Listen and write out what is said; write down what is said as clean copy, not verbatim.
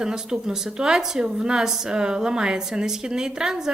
Наступну ситуацію. В нас ламається низхідний тренд.